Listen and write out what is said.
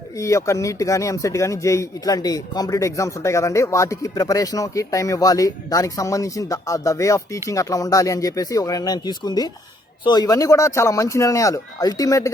ఈ యొక్క నీట్ కానీ, ఎంసెట్ కానీ, జేఈ ఇట్లాంటి కాంపిటేటివ్ ఎగ్జామ్స్ ఉంటాయి కదండి, వాటికి ప్రిపరేషన్కి టైం ఇవ్వాలి, దానికి సంబంధించిన the way of teaching అట్లా ఉండాలి అని చెప్పేసి ఒక నిర్ణయం తీసుకుంది. సో ఇవన్నీ కూడా చాలా మంచి నిర్ణయాలు. అల్టిమేట్గా.